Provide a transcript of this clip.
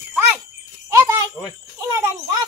ભાઈ, એ ભાઈ. ઓય. એ દાદાની.